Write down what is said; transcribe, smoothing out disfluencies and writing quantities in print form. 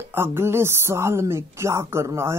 अगले साल में क्या करना है।